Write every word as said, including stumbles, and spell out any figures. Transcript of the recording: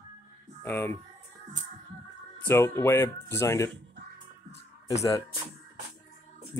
Um, so the way I've designed it is that